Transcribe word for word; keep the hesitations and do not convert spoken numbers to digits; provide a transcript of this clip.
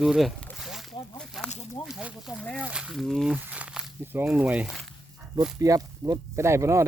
ดูเด้อ ตอนเขาสองชั่วโมงเขาก็ต้องแล้ว อืม มีสองหน่วย รถเปียบรถไปได้ปะเนาะ